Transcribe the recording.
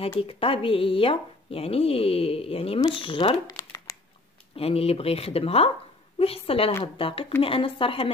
هذيك طبيعية، يعني من الشجر، يعني اللي بغى يخدمها ويحصل على هاد الدقيق. mais أنا الصراحة.